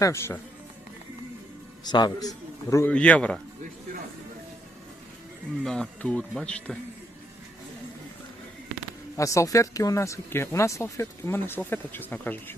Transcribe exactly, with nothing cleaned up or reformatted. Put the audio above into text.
Дешевше. Савекс. Ру- Євро. Да, тут, бачите. А салфетки у нас які? У нас салфетки, у мене салфеток, чесно кажучи.